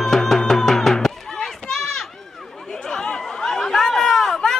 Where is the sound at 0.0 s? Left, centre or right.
Centre.